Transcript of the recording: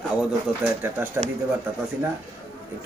আপাতত স্ট্যাটাসটা দিতে পারতাছি না। একটু।